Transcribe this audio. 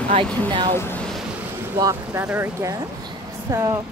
I can now walk better again. So.